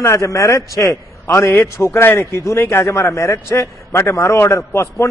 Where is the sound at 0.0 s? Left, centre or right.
Left.